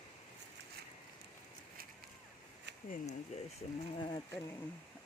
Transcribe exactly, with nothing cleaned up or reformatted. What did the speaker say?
Yan guys, yung mga tanim.